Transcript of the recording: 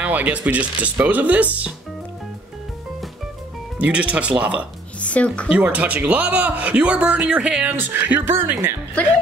Now I guess we just dispose of this? You just touched lava. It's so cool. You are touching lava. You are burning your hands. You're burning them. But